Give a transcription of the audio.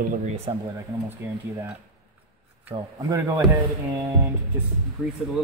Able to reassemble it, I can almost guarantee that. So I'm going to go ahead and just grease it a little.